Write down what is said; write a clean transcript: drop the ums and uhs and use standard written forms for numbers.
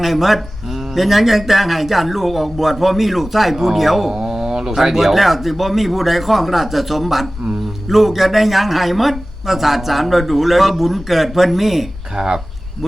ให้หมด เป็นหยังยังแต่งให้ย่านลูกออกบวชเพราะมีลูกชายผู้เดียว อ๋อลูกชายเดียว คันบวชแล้วสิบ่มีผู้ใดครองราชสมบัติ ลูกจะได้หยังให้หมดปราสาทสามฤดูเลยว่าบุญเกิดเพิ่นมี ครับ